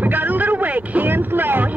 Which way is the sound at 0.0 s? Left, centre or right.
Right.